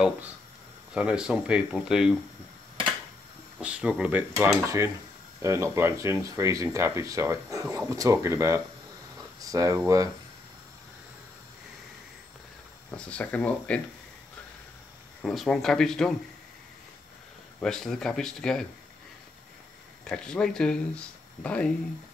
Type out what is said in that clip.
Helps. So I know some people do struggle a bit blanching, not blanching, freezing cabbage, sorry, what we're talking about. So that's the second lot in, and that's one cabbage done. Rest of the cabbage to go. Catch you later. Bye.